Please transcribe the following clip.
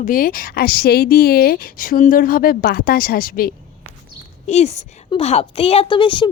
আর সেই দিয়ে সুন্দরভাবে বাতাস আসবে। ইস, ভাবতেই এত বেশি।